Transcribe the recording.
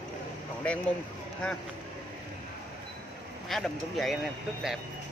Còn đen mung ha. Má đùm cũng vậy anh em, rất đẹp.